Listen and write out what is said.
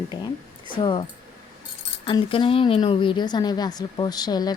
So అందుకనే నేను videos అనేవి అసలు పోస్ట్ చేయలేక.